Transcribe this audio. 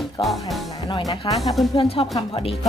ก็หั่นหนาหน่อยนะคะ ถ้าเพื่อนๆชอบคำพอดีก็